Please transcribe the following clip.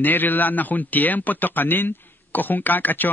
Ne rila' na jun tiempo toq anin k'o jun k'ak' acho'n.